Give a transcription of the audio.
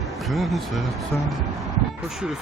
큰 세상. 확실히.